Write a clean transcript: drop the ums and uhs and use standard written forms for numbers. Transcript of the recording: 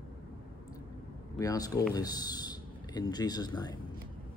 We ask all this in Jesus' name.